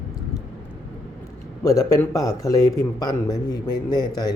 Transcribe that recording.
เหมือนจะเป็นปากทะเลพิมพ์ปั้นไหมพี่ไม่แน่ใจ